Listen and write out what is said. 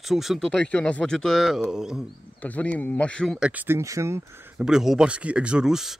Co už jsem to tady chtěl nazvat, že to je takzvaný mushroom extinction, neboli houbařský exodus.